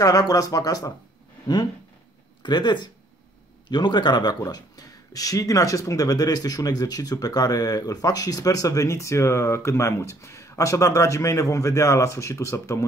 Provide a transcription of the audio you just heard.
Ar avea curaj să facă asta? Credeți? Eu nu cred că ar avea curaj. Și din acest punct de vedere este și un exercițiu pe care îl fac și sper să veniți cât mai mulți. Așadar, dragii mei, ne vom vedea la sfârșitul săptămânii.